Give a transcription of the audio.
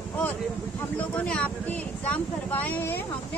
और हम लोगों ने आपके एग्जाम करवाए हैं। हमने।